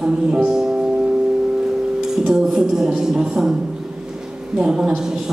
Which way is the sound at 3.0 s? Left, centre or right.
Centre.